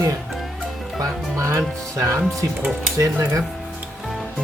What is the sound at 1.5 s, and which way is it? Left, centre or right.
Speech, right.